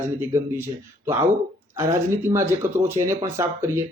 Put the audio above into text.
રાજનીતિ ગંદી છે. તો આવો આ રાજનીતિમાં જે કચરો છે એને પણ સાફ કરીએ.